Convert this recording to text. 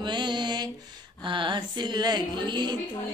में आस लगी।